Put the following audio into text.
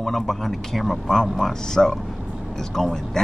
When I'm behind the camera by myself, it's going down.